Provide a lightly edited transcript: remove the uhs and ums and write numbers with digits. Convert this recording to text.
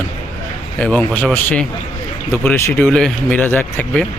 এবং পাশাপাশি দুপুরের শিডিউলে মিরাজ 1 থাকবে।